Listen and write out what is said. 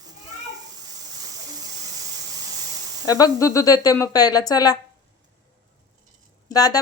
हे बघ, दूध देते मग प्यायला. चला दादा.